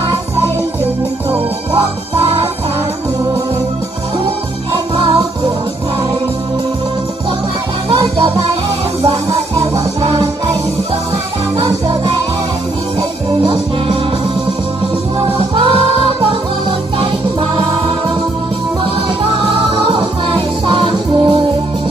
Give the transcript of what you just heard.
Xây dựng tổ quốc ta sáng ngời, chúng em mau trưởng thành. Tương lai đang đón chờ tay em và noi theo bước đàn anh. Tương lai đang đón chờ tay em đi xây dựng nước nhà. Nhờ có con ơn cách mạng mới có hôm nay sáng ngời.